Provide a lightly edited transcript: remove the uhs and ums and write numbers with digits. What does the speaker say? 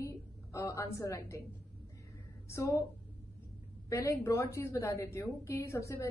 Answer writing. So पहले एक broad चीज बता देती हूँ कि सबसे पहले।